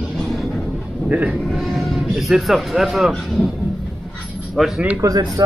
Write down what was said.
Ich sitze auf Treppe. Und Nico sitzt da.